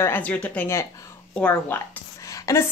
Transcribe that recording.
as you're dipping it or what. And